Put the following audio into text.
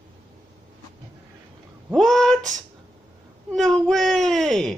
What? No way!